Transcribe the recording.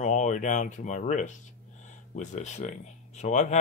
All the way down to my wrist with this thing. So I've had